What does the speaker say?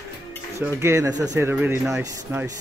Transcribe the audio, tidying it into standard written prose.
So again, as I said, a really nice